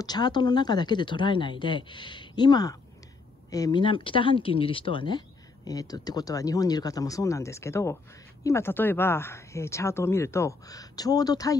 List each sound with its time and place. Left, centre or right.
0.0 s speech: centre